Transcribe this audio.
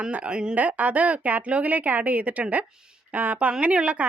ഉണ്ട്. അത് കാറ്റലോഗിലേക്ക് ആഡ് ചെയ്തിട്ടുണ്ട്. അപ്പോൾ അങ്ങനെയുള്ള.